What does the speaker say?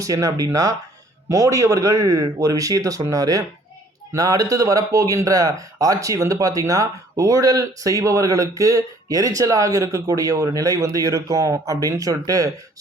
என்ன அப்படின்னா, மோடி அவர்கள் ஒரு விஷயத்தை சொன்னார். நான் அடுத்தது வரப்போகின்ற ஆட்சி வந்து பார்த்தீங்கன்னா ஊழல் செய்பவர்களுக்கு எரிச்சலாக இருக்கக்கூடிய ஒரு நிலை வந்து இருக்கும் அப்படின்னு சொல்லிட்டு.